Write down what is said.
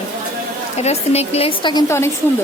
এটা নেকলেসটা কিন্তু অনেক সুন্দর।